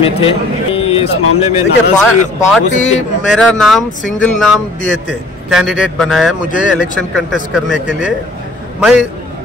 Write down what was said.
में थे इस मामले में। देखिए, पार्टी मेरा नाम सिंगल नाम दिए थे, कैंडिडेट बनाया मुझे इलेक्शन कंटेस्ट करने के लिए। मैं